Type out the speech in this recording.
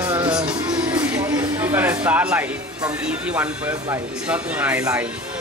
We're gonna start like from easy one first, like it's not too high, like.